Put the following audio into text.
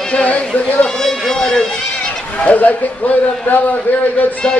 Your hands together for these riders as they conclude another very good stage.